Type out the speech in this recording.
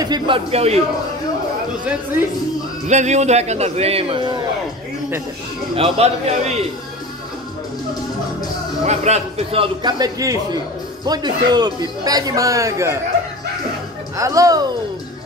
Fica o Bar do Piauí? 201 do Recanto das Emas. É o Bar do Piauí. Um abraço pro pessoal do Capetiche, Ponte do Chope, Pé de Manga. Alô!